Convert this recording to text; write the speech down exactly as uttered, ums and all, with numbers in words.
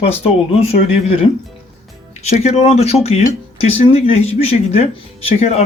Pasta olduğunu söyleyebilirim. Şeker oranı da çok iyi. Kesinlikle hiçbir şekilde şeker